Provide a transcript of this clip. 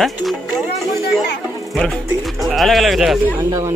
अलग अलग जगह से।